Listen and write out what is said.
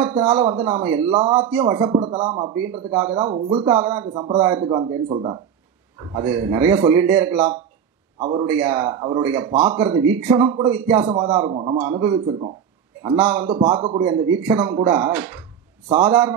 பிரேமத்தினால வந்து நாம எல்லாத்தையும் வசப்படுத்தலாம் அப்படின்றதுக்காக தான், உங்களுக்காக தான் இந்த சம்பிரதாயத்துக்கு வந்தேன்னு சொல்றார். அது நிறைய சொல்லிகிட்டே இருக்கலாம். அவருடைய பார்க்கறது வீக்ஷணம் கூட வித்தியாசமாக தான் இருக்கும். நம்ம அனுபவிச்சிருக்கோம். அண்ணா வந்து பார்க்கக்கூடிய அந்த வீக்ஷணம் கூட சாதாரண.